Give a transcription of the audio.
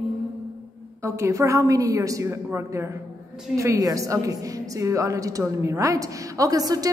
Okay, for how many years you worked there? 3 years. Okay, so you already told me, right? Okay, so tell.